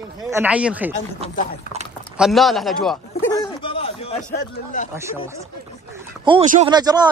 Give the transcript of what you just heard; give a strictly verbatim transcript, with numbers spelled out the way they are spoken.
نعين خير. عندكم تحت. فنان إحنا أجواء. اشهد لله. ما شاء الله. هو شوف نجران.